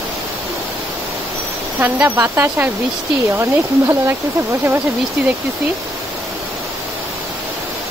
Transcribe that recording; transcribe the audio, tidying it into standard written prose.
ঠান্ডা বাতাস আর বৃষ্টি, অনেক ভালো লাগতেছে। বসে বসে বৃষ্টি দেখতেছি।